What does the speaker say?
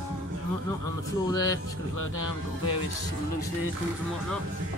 And whatnot on the floor there. Just got it low down. We've got various loose vehicles and whatnot.